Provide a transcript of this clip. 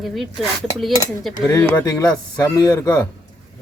எங்கள் வீட்டு அடுப்புலையே செஞ்ச பிரியாணி பார்த்தீங்களா, செம்மையாக இருக்கோ.